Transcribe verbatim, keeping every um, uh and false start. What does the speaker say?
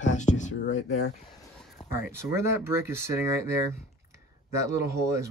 Passed you through right there. All right, so where that brick is sitting right there, that little hole is